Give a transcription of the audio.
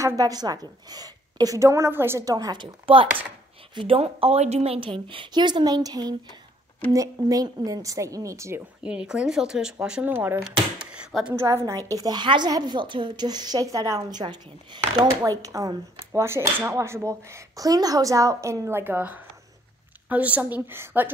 Have a Bakcou vacuum. If you don't want to replace it, don't have to. But if you don't always do maintain, here's the maintenance that you need to do. You need to clean the filters, wash them in water, let them dry overnight. If it has a HEPA filter, just shake that out in the trash can. Don't like wash it. It's not washable. Clean the hose out in like a hose or something. Let